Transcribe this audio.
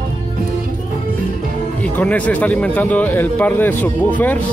Y con ese está alimentando el par de subwoofers.